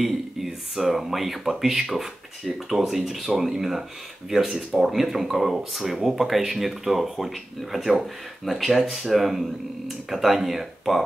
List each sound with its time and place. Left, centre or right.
0.0 s speech: centre